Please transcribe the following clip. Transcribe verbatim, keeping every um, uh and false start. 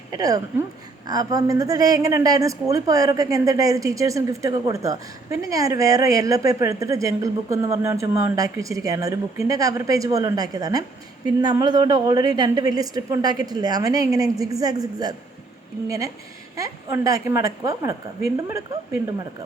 കേട്ടോ. ഉം. അപ്പം ഇന്നത്തെ ഡേ എങ്ങനെ ഉണ്ടായിരുന്നു? സ്കൂളിൽ പോയവർക്കൊക്കെ എന്തുണ്ടായിരുന്നു? ടീച്ചേഴ്സിന് ഗിഫ്റ്റൊക്കെ കൊടുത്തോ? പിന്നെ ഞാനൊരു വേറെ യെല്ലോ പേപ്പർ എടുത്തിട്ട് ജംഗിൾ ബുക്ക് എന്ന് പറഞ്ഞുകൊണ്ട് ചുമ്മാ ഉണ്ടാക്കി വെച്ചിരിക്കുകയാണ്. ഒരു ബുക്കിന്റെ കവർ പേജ് പോലെ ഉണ്ടാക്കിയതാണ്. പിന്നെ നമ്മളിതുകൊണ്ട് ഓൾറെഡി രണ്ട് വലിയ സ്ട്രിപ്പ് ഉണ്ടാക്കിയിട്ടില്ലേ, അവനെ ഇങ്ങനെ സിഗ്സാഗ് സിഗ്സാഗ് ഇങ്ങനെ ഏ, ഉണ്ടാക്കി മടക്കുക, മടക്കുക, വീണ്ടും മടക്കുക, വീണ്ടും മടക്കുക.